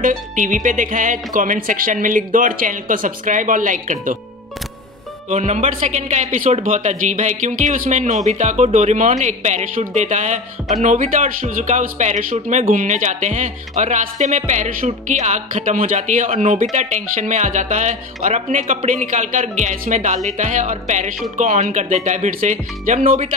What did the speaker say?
TV पे देखा है कमेंट सेक्शन में लिख दो और चैनल को सब्सक्राइब और लाइक कर दो। तो नंबर सेकंड का एपिसोड बहुत अजीब है क्योंकि उसमें नोबिता को डोरेमोन एक पैराशूट देता है और नोबिता और शिज़ुका उस पैराशूट में घूमने जाते हैं और रास्ते में पैराशूट की आग खत्म हो जाती है और नोबिता टेंशन में आ जाता है और अपने कपड़े निकालकर गैस में डाल देता है और पैराशूट को ऑन कर देता है फिर से। जब नोबिता